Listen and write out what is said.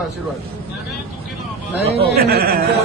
आशीर्वाद. नाही नाही.